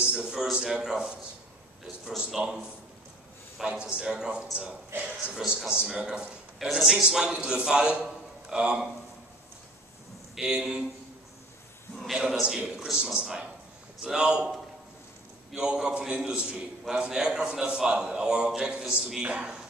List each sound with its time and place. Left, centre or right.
0.0 s a man's voice: centre
3.6 s a man's voice: centre
8.0 s music: centre
10.3 s a man's voice: centre
12.1 s a man's voice: centre
12.4 s a man's voice: centre
15.5 s a man's voice: centre